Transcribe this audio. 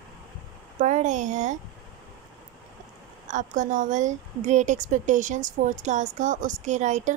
पढ़ रहे हैं आपका novel great expectations fourth class का, उसके राइटर।